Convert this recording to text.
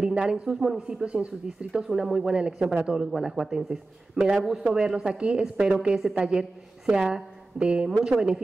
Brindar en sus municipios y en sus distritos una muy buena elección para todos los guanajuatenses. Me da gusto verlos aquí, espero que ese taller sea de mucho beneficio.